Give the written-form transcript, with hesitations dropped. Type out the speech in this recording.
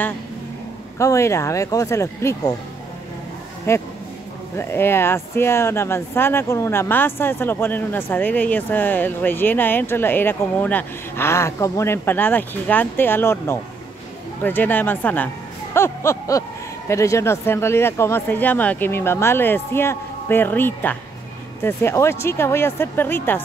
¿Cómo era? A ver, ¿cómo se lo explico? Hacía una manzana con una masa, eso lo ponen en una asadera y eso el rellena adentro, era como una empanada gigante al horno, rellena de manzana. Pero yo no sé en realidad cómo se llama, que mi mamá le decía perrita. Entonces decía, oh chica, voy a hacer perritas.